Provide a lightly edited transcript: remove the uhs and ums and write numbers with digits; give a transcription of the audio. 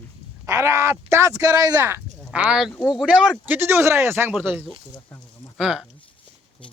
अरे आत्ताच करायचा. उघड्यावर किती दिवस राहायचा सांग बरं तू. तुला सांगू का? हा.